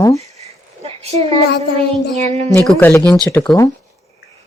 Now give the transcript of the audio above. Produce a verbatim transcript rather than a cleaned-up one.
రక్షణార్థమైన జ్ఞానము నీకు కలిగించుటకు.